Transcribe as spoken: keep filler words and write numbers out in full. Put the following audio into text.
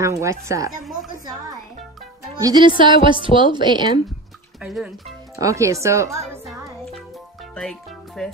On WhatsApp. Then what was I? You didn't saw it was twelve A M? I didn't. Okay, so What was I? Like this.